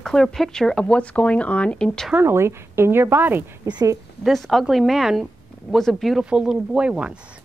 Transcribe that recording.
Clear picture of what's going on internally in your body. You see, this ugly man was a beautiful little boy once.